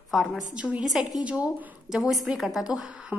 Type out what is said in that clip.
farmers. जो weedicide की जो जब वो स्प्रे करता है तो